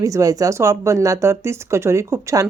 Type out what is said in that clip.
भिजवायचा. Soft बनला तर तीच कचोरी खूप छान.